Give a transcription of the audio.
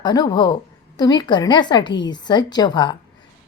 अनुभव तुम्ही करण्यासाठी सज्ज व्हा.